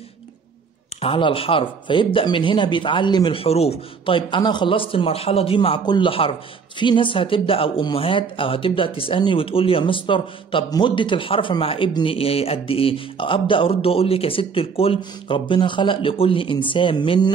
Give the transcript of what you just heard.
على الحرف، فيبدأ من هنا بيتعلم الحروف. طيب أنا خلصت المرحلة دي مع كل حرف. في ناس هتبدأ أو أمهات أو هتبدأ تسألني وتقول لي يا مستر طب مدة الحرف مع ابني إيه قد إيه؟ أو أبدأ أرد وأقول لك يا ست الكل، ربنا خلق لكل إنسان منا.